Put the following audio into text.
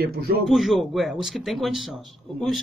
Pro jogo? Pro jogo, é. Os que têm condições.